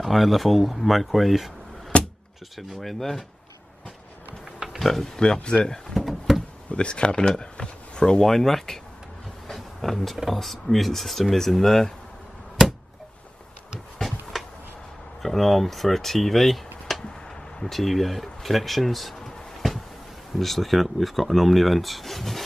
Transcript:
Eye level microwave just hidden away in there. The opposite with this cabinet for a wine rack, and our music system is in there. Got an arm for a TV and TV connections. I'm just looking at, we've got an Omnivent.